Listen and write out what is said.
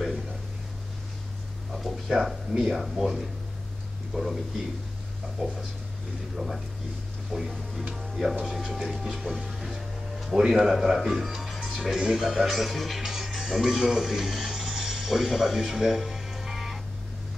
Έλληνα από ποια μία μόνη οικονομική απόφαση ή διπλωματική ή πολιτική ή απόφαση εξωτερικής πολιτικής μπορεί να ανατραπεί η σημερινή κατάσταση, νομίζω ότι όλοι θα απαντήσουν.